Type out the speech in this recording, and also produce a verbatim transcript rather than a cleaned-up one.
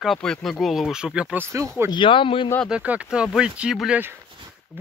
Капает на голову, чтоб я простыл хоть. Ямы надо как-то обойти, блядь.